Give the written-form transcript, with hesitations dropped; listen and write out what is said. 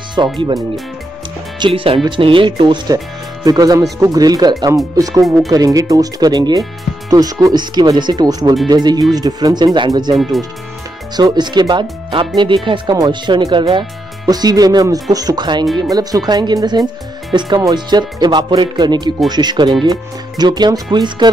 Soggy बनेंगे। Actually sandwich नहीं है, टोस्ट है, because हम इसको ग्रिल कर, हम इसको वो करेंगे, टोस्ट करेंगे, तो इसको इसकी वजह से टोस्ट बोलते हैं। There is a huge difference in sandwich and toast. So इसके बाद आपने देखा इसका मॉइस्चर निकल रहा है, उसी वे में हम इसको सुखाएंगे, मतलब सुखाएंगे in the sense इसका मॉइस्चर इवापोरेट करने की कोशिश करेंगे, जो कि हम स्क्वीज कर।